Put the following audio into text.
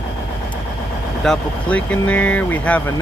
Double click in there. We have a